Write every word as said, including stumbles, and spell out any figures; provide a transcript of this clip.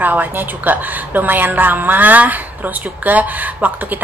Perawatnya juga lumayan ramah. Terus juga waktu kita